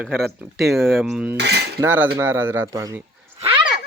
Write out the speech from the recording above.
घरात ते नाराज नाराज राहतो आम्ही.